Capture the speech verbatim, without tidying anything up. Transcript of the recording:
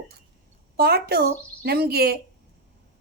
ಪಾಟು ನಮಗೆ.